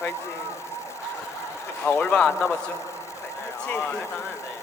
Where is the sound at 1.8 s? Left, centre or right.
Left.